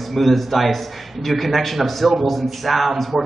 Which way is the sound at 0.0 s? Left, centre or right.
Centre.